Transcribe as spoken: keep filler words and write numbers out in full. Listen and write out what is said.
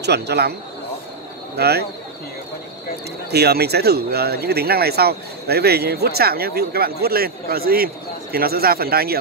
Chuẩn cho lắm. Đấy. Thì uh, mình sẽ thử uh, những cái tính năng này sau. Đấy, về vuốt chạm nhé, ví dụ các bạn vuốt lên, các bạn giữ im thì nó sẽ ra phần đa nhiệm.